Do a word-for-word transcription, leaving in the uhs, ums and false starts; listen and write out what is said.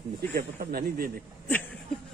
मुझे क्या पता, मैं नहीं देने।